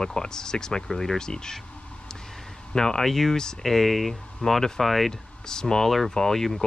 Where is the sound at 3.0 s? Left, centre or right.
Centre.